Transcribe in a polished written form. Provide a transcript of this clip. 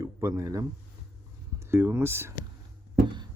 Панелям. Дивимось.